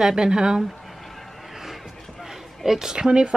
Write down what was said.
I've been home. It's 25.